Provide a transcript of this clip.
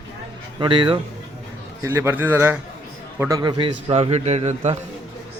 ನೋಡಿ, ಇದು ಇಲ್ಲಿ ಬರ್ತಿದ್ದಾರೆ, "Photography is prohibited" ಅಂತ.